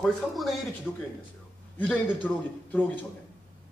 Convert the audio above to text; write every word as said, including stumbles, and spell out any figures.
거의 삼분의 일이 기독교인이었어요. 유대인들이 들어오기, 들어오기 전에.